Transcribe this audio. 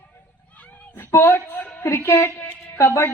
Sports, cricket, kabaddi.